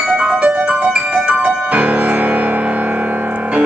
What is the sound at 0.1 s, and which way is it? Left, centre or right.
Music, right.